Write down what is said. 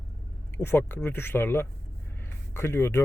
Ufak rötuşlarla Clio 4.